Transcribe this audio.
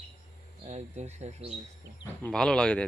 একদম শেষ অবস্থা। ভালো লাগে।